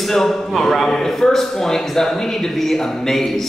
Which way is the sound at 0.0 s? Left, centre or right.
Centre.